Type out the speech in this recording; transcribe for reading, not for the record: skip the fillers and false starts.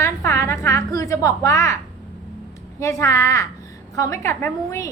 น่านฟ้านะคะ คือจะบอกว่า เฮียชาเขาไม่กัดแม่มุ้ย